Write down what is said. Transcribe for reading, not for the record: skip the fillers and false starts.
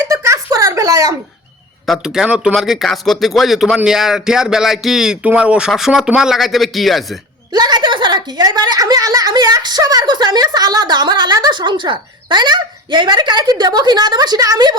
তো কাজ করার বেলায় আমি। তা তো কেন তোমার কি কাজ করতে কই যে তোমার নেয়ার ঠেয়ার বেলায় কি তোমার ও সবসময় তোমার লাগাইতে হবে কি আছে? লাগাইতে হবে সারা কি? এইবারে আমি 100 বার করছি, আমি আছি আলাদা, আমার আলাদা সংসার, তাই না? এইবারে কারে কি দেবো কি না দেবো সেটা আমি।